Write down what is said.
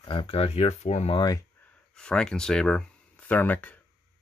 I've got here for my Frankensaber Thermic.